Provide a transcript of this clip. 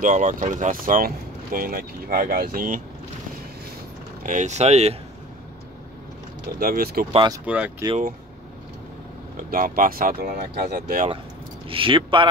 Dou a localização. Tô indo aqui devagarzinho. É isso aí. Toda vez que eu passo por aqui, eu dou uma passada lá na casa dela. Ji-Paraná.